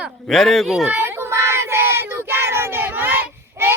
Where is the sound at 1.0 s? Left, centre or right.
Right.